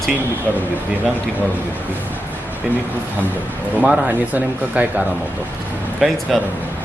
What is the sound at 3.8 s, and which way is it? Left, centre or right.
Speech, centre.